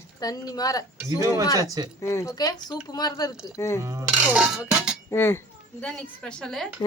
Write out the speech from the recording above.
தண்ணி மாற. இதுவும் வச்சாச்சு. ஓகே, சூப்பு மாதிரி தான் இருக்கு. ஓகே, இதுதான் இன்னைக்கு ஸ்பெஷலு.